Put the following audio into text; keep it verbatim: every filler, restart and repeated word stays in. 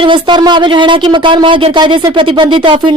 વિસ્તારમાં આવેલ રહેણાંકી મકાનમાં ગેરકાયદેસર પ્રતિબંધિત અફીણ.